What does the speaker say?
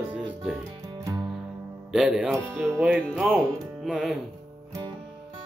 This day. Daddy, I'm still waiting on mine.